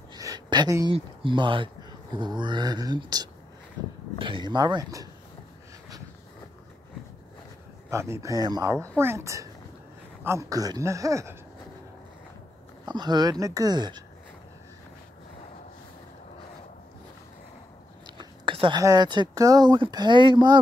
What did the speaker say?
Paying my rent. Paying my rent. By me paying my rent, I'm good in the hood. I'm hood in the good. Because I had to go and pay my